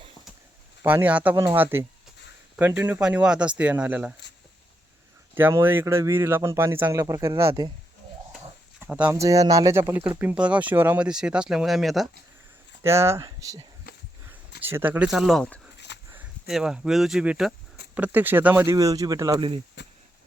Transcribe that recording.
पाणी आता पण वाहते, कंटिन्यू पाणी वाहत असते या नाल्याला. त्यामुळे इकडं विहिरीला पण पाणी चांगल्या प्रकारे राहते. आता आमचं ह्या नाल्याच्या पलीकडे पिंपळगाव शहरामध्ये शेत असल्यामुळे आम्ही आता त्या शेताकडे चाललो आहोत. ते बा वेळूची बेटं, प्रत्येक शेतामध्ये वेळूची बेटं लावलेली आहे.